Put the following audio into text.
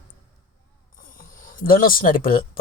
தனுஷ் நடிப்பில்.